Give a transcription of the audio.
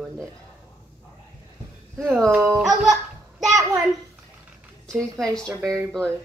Ruined it. Oh. Oh, look, that one. Toothpaste or berry blue?